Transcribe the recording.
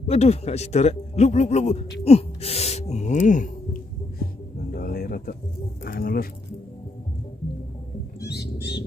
Waduh, gak sida rek. Lup lup lup. Ndole rada anu, Lur.